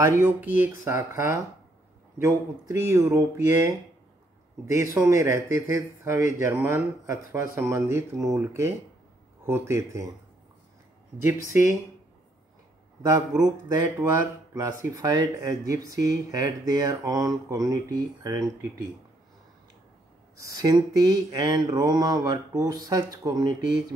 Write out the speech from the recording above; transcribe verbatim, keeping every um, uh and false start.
आर्यों की एक शाखा जो उत्तरी यूरोपीय देशों में रहते थे तथा वे जर्मन अथवा संबंधित मूल के होते थे। Gypsy. The group that were classified as Gypsy had their own community identity. Sinti and Roma were two such communities.